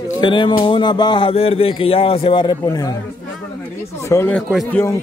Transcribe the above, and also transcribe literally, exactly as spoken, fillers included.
Tenemos una baja verde que ya se va a reponer. Solo es cuestión.